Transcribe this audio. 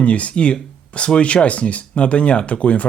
І своєчасність надання такої інформації.